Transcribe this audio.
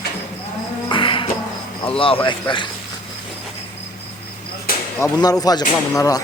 Allahu Ekber. Ha bunlar ufacık lan bunlar.